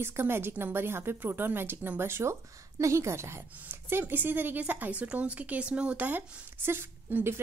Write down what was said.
इसका magic number यहाँ पे proton magic number show नहीं कर रहा है। सेम इसी तरीके से आइसोटोन्स के केस में होता है, सिर्फ